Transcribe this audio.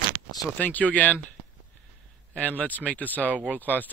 So thank you again, and let's make this a world-class